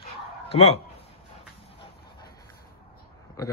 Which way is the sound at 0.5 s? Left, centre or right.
Centre.